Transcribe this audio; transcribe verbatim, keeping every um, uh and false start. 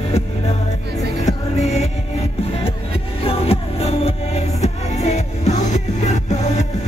หน่อยตอนนี้ เข้าข้างตัวเองสักทีต้องคิดกับเรา